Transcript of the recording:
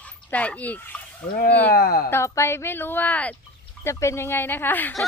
แต่อีก ต่อไปไม่รู้ว่าจะเป็นยังไงนะคะ